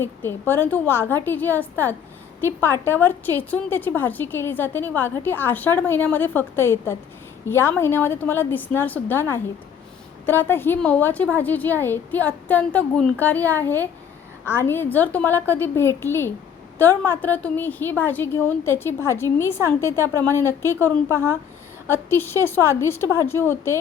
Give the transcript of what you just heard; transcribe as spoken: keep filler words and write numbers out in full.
निघते, परंतु वाघाटी जी असतात ती पाट्यावर चेचून त्याची भाजी केली जाते आणि वाघाटी आषाढ महिन्यामध्ये फक्त येतात, या महिन्यामध्ये तुम्हाला दिसणारसुद्धा नाहीत. तर आता ही मवाची भाजी जी आहे ती अत्यंत गुणकारी आहे आणि जर तुम्हाला कधी भेटली तर मात्र तुम्ही ही भाजी घेऊन त्याची भाजी मी सांगते त्याप्रमाणे नक्की करून पहा. अतिशय स्वादिष्ट भाजी होते.